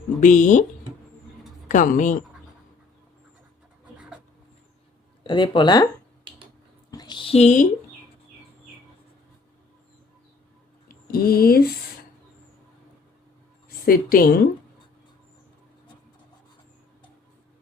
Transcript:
Be coming. அதே போல் he is sitting.